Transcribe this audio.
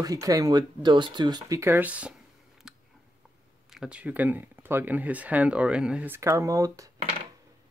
He came with those two speakers that you can plug in his hand or in his car mode.